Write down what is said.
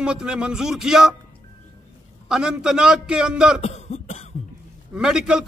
ने मंजूर किया। अनंतनाग के अंदर मेडिकल।